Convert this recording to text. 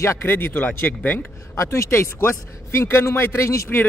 Ia creditul la CEC Bank, atunci te-ai scos, fiindcă nu mai treci nici prin